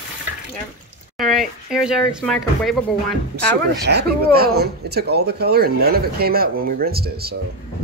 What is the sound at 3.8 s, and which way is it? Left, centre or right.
Speech, right.